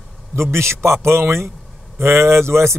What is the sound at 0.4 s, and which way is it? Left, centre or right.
Speech, right.